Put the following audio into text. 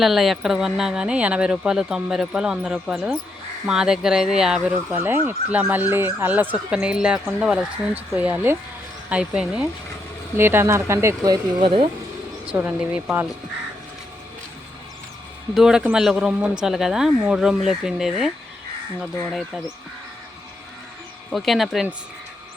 ఎక్కడ కొన్నా కానీ 80 రూపాయలు, 90 రూపాయలు, 100 రూపాయలు. మా దగ్గర అయితే 50 రూపాయలే. ఇట్లా మళ్ళీ అల్ల సుక్క నీళ్ళు లేకుండా వాళ్ళకి చూంచిపోయాలి. అయిపోయినాయి. లీటర్న్నర కంటే ఎక్కువ అయితే ఇవ్వదు. చూడండి ఇవి పాలు. దూడకి మళ్ళీ ఒక రొమ్ము ఉంచాలి కదా, 3 రొమ్ములు పిండేది. ఇంకా దూడ అవుతుంది. ఓకేనా ఫ్రెండ్స్?